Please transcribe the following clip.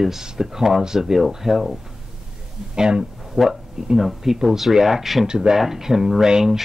Is the cause of ill health. And what, you know, people's reaction to that can range.